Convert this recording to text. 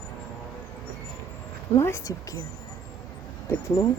Ластівки, тепло.